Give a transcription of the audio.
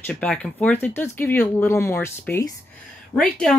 It back and forth. It does give you a little more space. Right down.